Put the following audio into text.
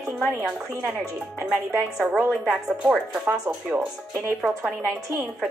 Money on clean energy, and many banks are rolling back support for fossil fuels. In April 2019, for